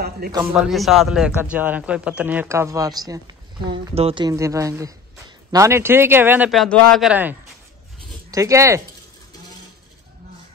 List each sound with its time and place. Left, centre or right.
0.2 s a man's voice: right
0.6 s a man's voice: centre